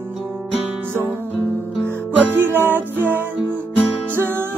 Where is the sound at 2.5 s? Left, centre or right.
Right.